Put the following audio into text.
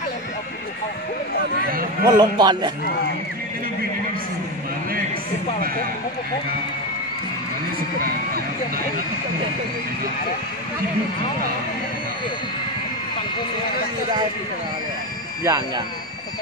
ว่าล้มบอลเนี่ย อย่าง